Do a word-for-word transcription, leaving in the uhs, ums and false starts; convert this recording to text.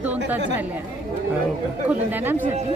दोन तास झाले. हो का? खोलून द्या ना आमच्यासाठी.